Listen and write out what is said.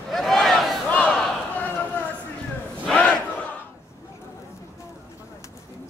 Героям слава!